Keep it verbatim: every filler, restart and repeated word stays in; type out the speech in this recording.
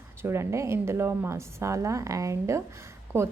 చూడండి, ఇందులో మసాలా అండ్.